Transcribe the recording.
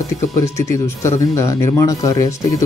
ಆರ್ಥಿಕ ಪರಿಸ್ಥಿತಿ ದುಸ್ತರದಿಂದ ನಿರ್ಮಾಣ ಕಾರ್ಯ ಸ್ಥಗಿತ.